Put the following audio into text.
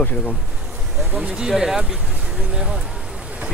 সেরকম।